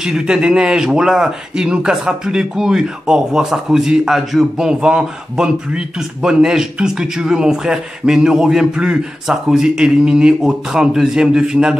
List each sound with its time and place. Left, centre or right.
0.0 s a man's voice: centre